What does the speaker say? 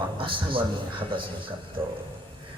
আসাবানি হাদাসুল কাত্ত।